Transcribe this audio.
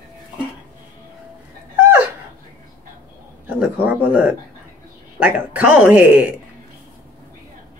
That look horrible. Look. Like a cone head.